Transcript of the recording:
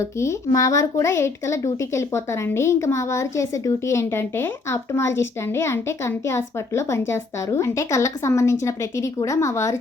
మా వారు కూడా 8 కల్లా డ్యూటీకి వెళ్ళిపోతారండి. ఇంకా మా వారు చేసే డ్యూటీ ఏంటంటే ఆప్టమాలజిస్ట్ అండి. అంటే కంటి హాస్పిటల్లో పనిచేస్తారు. అంటే కళ్ళకు సంబంధించిన ప్రతిదీ కూడా మా వారు